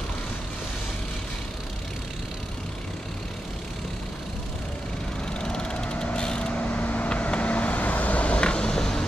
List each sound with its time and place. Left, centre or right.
5.4 s a sound: centre
6.1 s vehicle: left
6.6 s vehicle: left; by 9.0 s centre